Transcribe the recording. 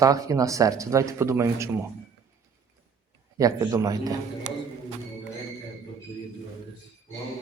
І на серце. Давайте подумаємо, чому. Як ви думаєте? Думати розумом, говорити, проповідувати слово.